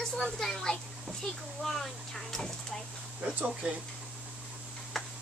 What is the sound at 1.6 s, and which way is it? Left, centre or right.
Speech, centre.